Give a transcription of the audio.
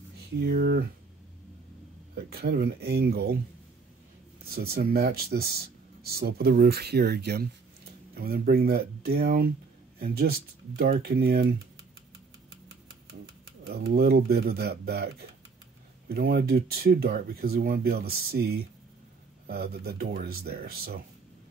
Here at kind of an angle. So it's going to match this slope of the roof here again. And we'll then bring that down and just darken in a little bit of that back. We don't want to do too dark because we want to be able to see that the door is there. So